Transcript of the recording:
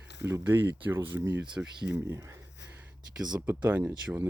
Людей, які розуміються в хімії. Тільки запитання, чи вони